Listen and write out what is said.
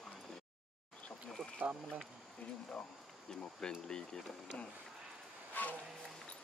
សុបខ្ញុំ តាមហ្នឹង យូរម្ដង យមក friendly ទៀត។